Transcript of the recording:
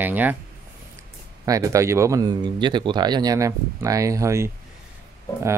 Nhé. Cái này từ từ về bữa mình giới thiệu cụ thể cho nha anh em. Nay hơi.